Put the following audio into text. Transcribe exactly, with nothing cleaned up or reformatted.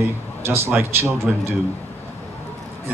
Just like children do.